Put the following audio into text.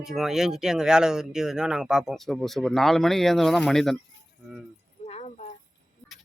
ஏஞ்சிட்டு எங்கள் வேலை வந்து தான் நாங்கள் பார்ப்போம். Super super. 4 மணிக்கு ஏந்தவன் தான் மனிதன். ம்.